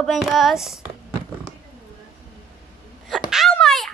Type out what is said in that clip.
Open, guys. Ow, my